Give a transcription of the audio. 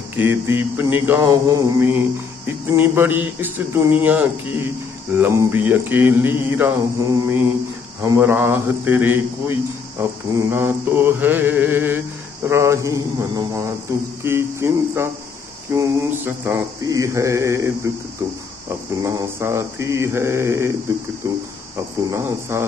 के दीप निगाहों में, इतनी बड़ी इस दुनिया की लंबी अकेली राहों में, हम राह तेरे कोई अपना तो है। राही मनवा दुख की चिंता क्यों सताती है, दुख तो अपना साथी है, दुख तो अपना साथी।